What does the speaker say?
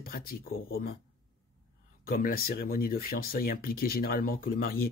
Pratiques aux Romains. Comme la cérémonie de fiançailles impliquait généralement que le marié.